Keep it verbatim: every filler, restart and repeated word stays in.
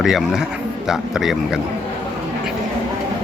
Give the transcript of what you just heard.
เตรียมนะฮะจะเตรียมกัน